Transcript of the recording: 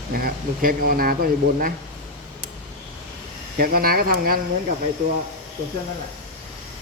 นะครับลูกแขนกาวนาต้องอยู่บนนะ แขนกาวนาก็ทำงานเหมือนกับไอตัวเครื่องนั่นแหละ